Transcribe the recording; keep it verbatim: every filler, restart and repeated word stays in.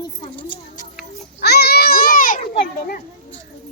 पडले ना.